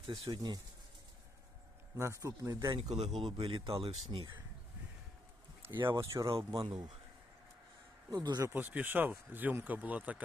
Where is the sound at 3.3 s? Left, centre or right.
Right.